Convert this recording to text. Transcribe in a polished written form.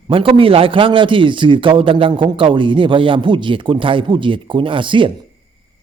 มันก็มีหลายครั้งแล้วที่สื่อเกาดัง ๆ ของเกาหลีเนี่ยพยายามพูดเหยียดคนไทยพูดเหยียดคนอาเซียน